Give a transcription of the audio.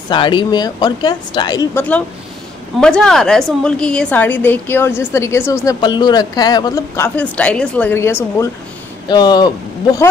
साड़ी में। और क्या स्टाइल, मतलब मज़ा आ रहा है सुम्बुल की ये साड़ी देख के। और जिस तरीके से उसने पल्लू रखा है, मतलब काफ़ी स्टाइलिश लग रही है सुम्बुल। बहुत।